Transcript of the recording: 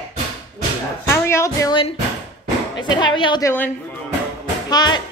How are you all doing? I said, how are you all doing? Hot.